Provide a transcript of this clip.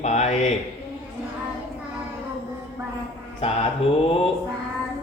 ไป สาธุ สา